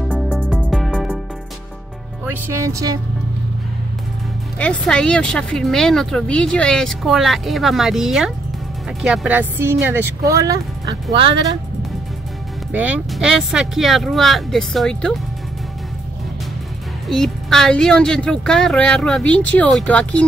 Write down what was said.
Oi, gente. Essa aí eu já filmei no outro vídeo, é a escola Eva Maria. Aqui a pracinha da escola, a quadra. Bem, essa aqui é a rua 18. E ali onde entrou o carro é a rua 28. Aqui.